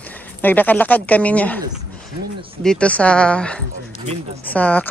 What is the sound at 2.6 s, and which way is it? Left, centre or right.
Speech, centre.